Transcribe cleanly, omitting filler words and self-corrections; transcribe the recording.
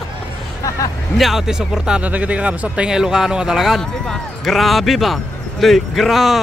Nya ti suportada dagiti kakabsat tayo nga Ilocano nga talagan. Grabe ba? Di, grabe.